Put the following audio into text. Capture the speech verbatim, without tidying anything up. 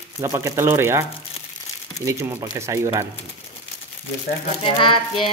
Nggak pakai telur ya. Ini cuma pakai sayuran. Biar sehat, sehat ya.